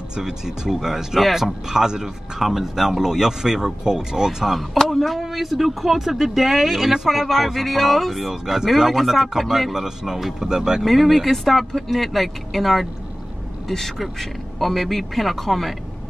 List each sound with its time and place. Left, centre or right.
0.1 s speech: centre
2.4 s speech: centre
4.6 s speech: centre
5.2 s speech: centre
7.1 s speech: centre
8.3 s speech: centre
10.8 s speech: centre